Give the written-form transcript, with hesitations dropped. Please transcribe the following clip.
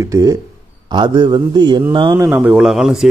அது வந்து என்னான்னு நம்ம இவ்வளோ காலம்.